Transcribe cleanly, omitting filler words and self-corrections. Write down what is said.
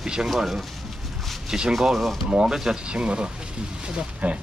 1000块了，1000块了，馍欲食1000块。嘿。